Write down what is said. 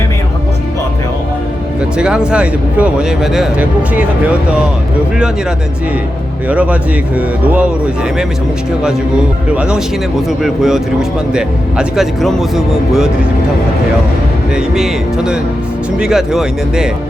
MMA로 갖고 싶은 것 같아요. 그러니까 제가 항상 이제 목표가 뭐냐면은 제가 복싱에서 배웠던 그 훈련이라든지 여러 가지 그 노하우로 이제 MMA 접목시켜가지고 그걸 완성시키는 모습을 보여드리고 싶었는데 아직까지 그런 모습은 보여드리지 못한 것 같아요. 네, 이미 저는 준비가 되어 있는데.